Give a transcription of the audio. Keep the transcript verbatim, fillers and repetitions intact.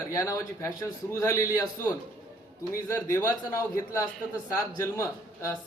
या नावाची फॅशन सुरू झालेली असून तुम्ही जर देवाचं नाव घेतलं असतं तर सात जन्म अ,